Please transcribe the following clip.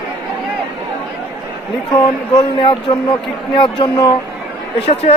লিখন গোল নেওয়ার জন্য, কিক নেওয়ার জন্য এসেছে।